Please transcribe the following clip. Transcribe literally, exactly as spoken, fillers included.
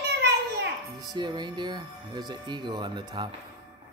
Right here. You see a reindeer? There's an eagle on the top.